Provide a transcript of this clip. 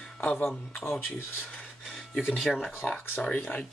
Of, oh Jesus. You can hear my clock, sorry.